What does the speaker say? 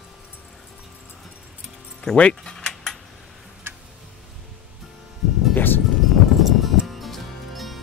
Okay, wait. Yes.